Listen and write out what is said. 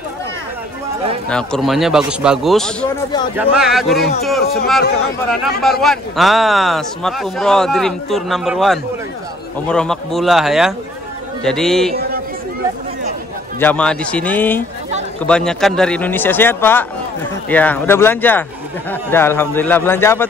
Nah, kurmanya bagus-bagus. Jamaah Dream Tour Smart Umrah number 1. Ah, Smart Umroh Dream Tour number 1. Umroh makbulah ya. Jadi jamaah di sini kebanyakan dari Indonesia. Sehat, Pak? Ya, udah belanja? Udah, alhamdulillah. Belanja apa?